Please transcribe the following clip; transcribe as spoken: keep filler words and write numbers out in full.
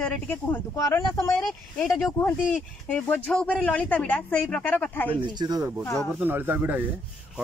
ଟିକେ କୁହନ୍ତୁ। କରୋନା ସମୟରେ ଏଇଟା ଯୋଉ କୁହନ୍ତି ବୋଝ ଉପରେ ଲଳିତା ବିଡା, ସେଇ ପ୍ରକାର କଥା ହେଇଛି। ନିଶ୍ଚିତ ବୋଝ ଉପରେ ତ ନଳିତା ବିଡା ଇଏ।